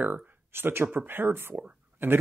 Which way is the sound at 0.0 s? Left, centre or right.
Right.